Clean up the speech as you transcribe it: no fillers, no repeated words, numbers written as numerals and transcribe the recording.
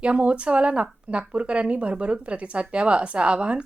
या महोत्सवाला नागपूरकरांनी भरभरून प्रतिसाद द्यावा असं आवाहन.